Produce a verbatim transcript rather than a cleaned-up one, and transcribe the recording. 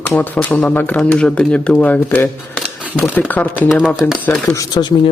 Otworzą na nagraniu, żeby nie było jakby, bo tej karty nie ma, więc jak już coś mi nie